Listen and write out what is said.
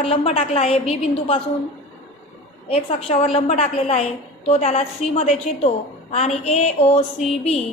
लंब टाकला आहे. बी बिंदूपासून एक्स अक्षावर लंब टाकलेला आहे, तो त्याला सीमध्ये छेदतो आणि AOCB.